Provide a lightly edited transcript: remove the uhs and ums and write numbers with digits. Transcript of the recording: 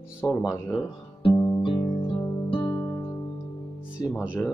Sol majeur, Si majeur.